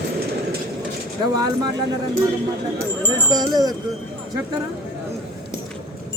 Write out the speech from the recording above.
వాళ్ళు మాట్లాడినారని మనం మాట్లాడితే చెప్తారా?